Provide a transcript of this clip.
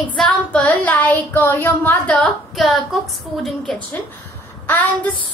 Example, like your mother cooks food in kitchen and the